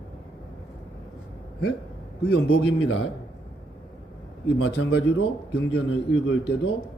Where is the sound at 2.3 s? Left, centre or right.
Left.